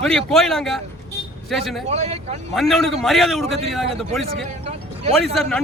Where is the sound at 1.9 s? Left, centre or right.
Centre.